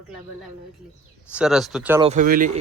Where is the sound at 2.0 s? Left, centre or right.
Right.